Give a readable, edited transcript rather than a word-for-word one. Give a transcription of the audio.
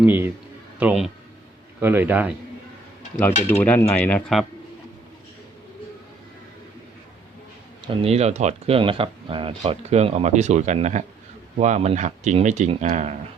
มีตรง ก็เลยได้ เราจะดูด้านในนะครับ ตอนนี้เราถอดเครื่องนะครับถอดเครื่องออกมาพิสูจน์กันนะฮะ ว่ามันหักจริงไม่จริง